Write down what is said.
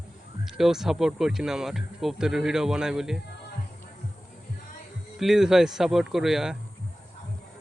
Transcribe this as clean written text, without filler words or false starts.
কেউ সাপোর্ট করছে না আমার কবুতরের ভিডিও বানাই বলে। প্লিজ ভাই সাপোর্ট করো ইয়ার।